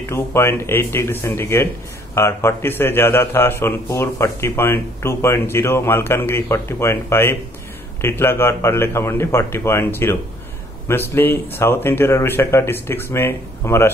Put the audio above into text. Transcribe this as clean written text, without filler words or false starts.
2.8 degree centigrade और 40 से ज़्यादा था Sonpur 40.2.0, Malkangiri 40.5, Titlagarh Paralakhemundi 40.0। Mostly south interior Orissa का डिस्ट्रिक्ट्स में हमारा।